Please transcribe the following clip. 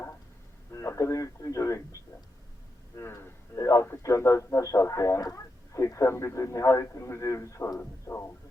Akademi bitirince oraya gitmişti yani. Artık göndersinler şarkı yani. 81'de Nihayet Ünlü diye birisi vardı mesela oldu.